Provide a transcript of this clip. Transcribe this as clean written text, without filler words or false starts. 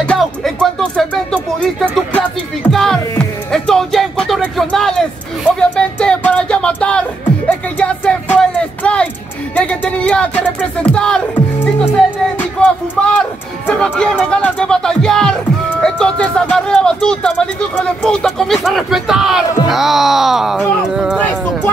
Callao, ¿en cuántos eventos pudiste tú clasificar? Estoy en cuatro regionales, obviamente para ya matar. Es que ya se fue el strike y alguien tenía que representar. Tito se dedicó a fumar, se no tiene ganas de batallar. Entonces agarré la batuta, maldito hijo de puta, comienza a respetar. 2, 3, 4.